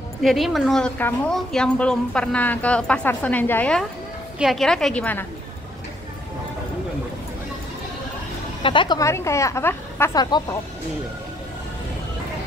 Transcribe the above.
Jadi menurut kamu yang belum pernah ke Pasar Senen Jaya, kira-kira kayak gimana? Katanya kemarin kayak apa? Pasar Kopro. Iya.